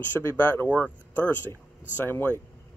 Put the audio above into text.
Should be back to work Thursday, the same week.